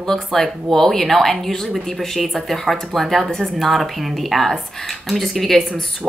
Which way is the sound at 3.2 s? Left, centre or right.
Left.